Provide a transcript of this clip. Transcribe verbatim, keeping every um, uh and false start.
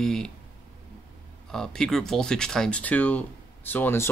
uh, P group voltage times two, so on and so